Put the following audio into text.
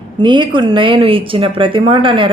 నీకు నేను ఇచ్చిన ప్రతి మాట.